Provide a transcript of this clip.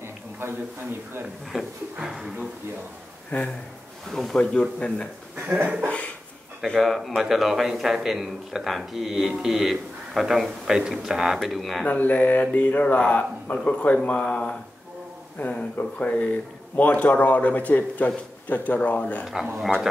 หลวงพ่อยุทธไม่มีเพื่อน อยู่รูปเดียว หลวงพ่อยุทธนั่นน่ะ แต่ก็มจรเขายังใช้เป็นสถานที่ที่เขาต้องไปศึกษาไปดูงาน นั่นแหละดีแล้วล่ะมันก็ค่อยมา ก็ค่อยมจรเลยไม่ใช่จจรเลย ครับมจ